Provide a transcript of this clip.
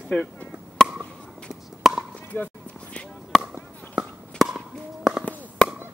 Two.